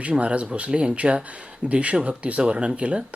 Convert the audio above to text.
महाराज भोसले यांच्या देशभक्तीचं वर्णन केलं.